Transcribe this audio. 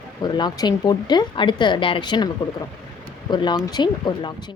ஒரு lock chain போட்டுட்டு அடுத்த டைரெக்ஷன் நம்ம கொடுக்குறோம். ஒரு லாங் செயின், ஒரு லாக் செயின்.